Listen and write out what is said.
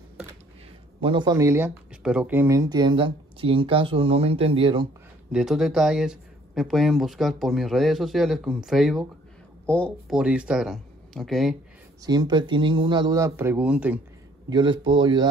Bueno, familia, espero que me entiendan. Si en caso no me entendieron de estos detalles, me pueden buscar por mis redes sociales con Facebook o por Instagram, ¿ok? Siempre tienen una duda, pregunten. Yo les puedo ayudar.